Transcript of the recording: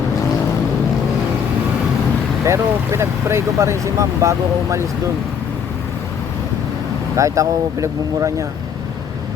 Pero pinag-pray ko pa rin si ma'am bago ko umalis doon. Kahit ako pinagmumura niya.